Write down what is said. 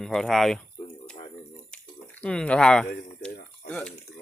เขาทาอยู่ ตัวนี้เอาทานี่ เขาทา เดี๋ยวจะผมเจอนะเอาตัวนี้